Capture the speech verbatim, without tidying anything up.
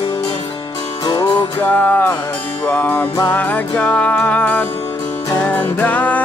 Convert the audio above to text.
Oh God, you are my God, and I.